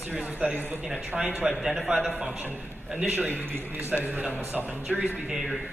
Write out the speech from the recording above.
Series of studies looking at trying to identify the function. Initially, these studies were done with self-injurious behavior.